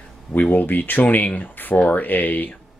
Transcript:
We will be tuning for a